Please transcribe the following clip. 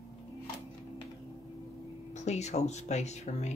Please hold space for me.